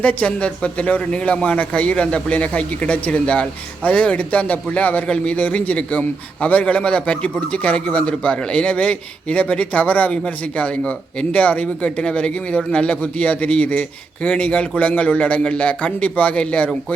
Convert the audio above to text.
அந்த சந்தர்ப்பத்தில் ஒரு நீளமான கயிறு அந்த பிள்ளைங்க கைக்கு கிடைச்சிருந்தால் அதை எடுத்து அந்த பிள்ளை அவர்கள் மீது எறிஞ்சிருக்கும். அவர்களும் அதை பற்றி பிடிச்சி கரைக்கு வந்திருப்பார்கள். எனவே இதை பற்றி தவறாக விமர்சிக்காதீங்க. எந்த அறிவு கட்டின வரைக்கும் இது ஒரு நல்ல புத்தியாக தெரியுது. கேணிகள் குளங்கள் உள்ள இடங்களில் கண்டிப்பாக எல்லாரும்.